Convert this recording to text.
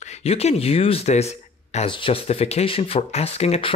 You can use this as justification for asking a